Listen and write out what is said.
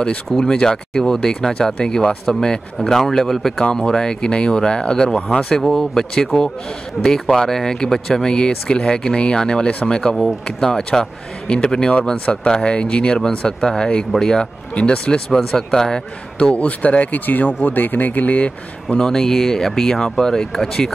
और स्कूल में जाके वो देखना चाहते हैं कि वास्तव में ग्राउंड लेवल पे काम हो रहा है कि नहीं हो रहा है। अगर वहाँ से वो बच्चे को देख पा रहे हैं कि बच्चे में ये स्किल है कि नहीं, आने वाले समय का वो कितना अच्छा इंटरप्रेन्योर बन सकता है, इंजीनियर बन सकता है, एक बढ़िया इंडस्ट्रियलिस्ट बन सकता है, तो उस तरह की चीज़ों को देखने के लिए उन्होंने ये अभी यहाँ पर एक अच्छी।